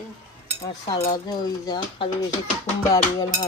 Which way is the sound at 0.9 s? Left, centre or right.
Centre.